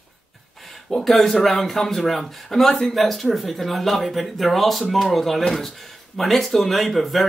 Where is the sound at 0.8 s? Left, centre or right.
Centre.